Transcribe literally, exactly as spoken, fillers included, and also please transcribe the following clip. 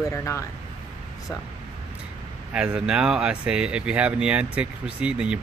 It or not. So. As of now, I say if you have a Niantic receipt, then you